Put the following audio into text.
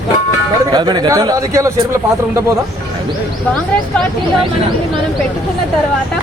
మరి తెలంగాణ రాజకీయాల్లో షర్మిల పాత్ర ఉండబోదా? కాంగ్రెస్ పార్టీలో మనల్ని మనం పెట్టుకున్న తర్వాత.